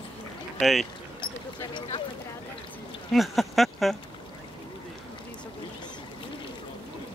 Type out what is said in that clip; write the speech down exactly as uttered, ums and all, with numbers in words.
Hej.